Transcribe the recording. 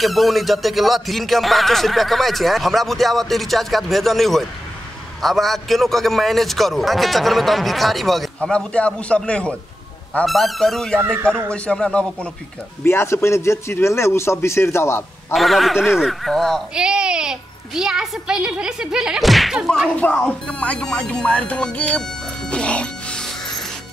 के बहू नहीं जते के लथीन के हम 500 रुपया कमाइ छी, हमरा बुते आब रिचार्ज कार्ड भेजऽ नहीं होत। अब अहाँ केनो कऽ के मैनेज करू, अहाँके चक्कर में तो हम भिखारी भऽ गेल। हमरा बुते आब उ सब नहीं होत। अहाँ बात करू या नहीं करू ओहिसे हमरा न कोनो फिकर। बियाह से पहिने जे चीज भेल ने उ सब बिसरि जाउ, आब हमरा बुते नहीं होत। ए बियाह से पहिले भेलै से भेलै रे। बाऊ बाऊ माय माय मार देलक।